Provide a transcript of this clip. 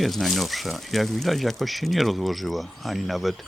Jest najnowsza i jak widać jakoś się nie rozłożyła, ani nawet.